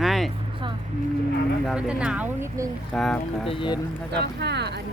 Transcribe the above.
ให้ ค่ะ ดาว มันจะหนาวนิดนึง ครับ มันจะเย็นนะครับ ก็ถ้าอัน